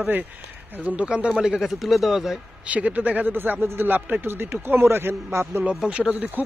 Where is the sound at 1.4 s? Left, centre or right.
Centre.